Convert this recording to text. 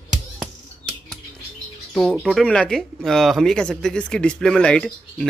तो टोटल मिला के हम ये कह सकते हैं कि इसकी डिस्प्ले में लाइट।